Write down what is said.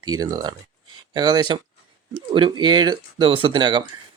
തീരുന്നതാണ്. ഏകദേശം ഒരു 7 ദിവസത്തിനകം.